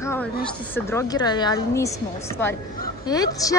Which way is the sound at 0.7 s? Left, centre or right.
Centre.